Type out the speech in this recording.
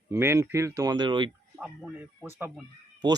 Main field তোমাদের ওই পাবনে, পোস্ট পাবনে। পোস্ট।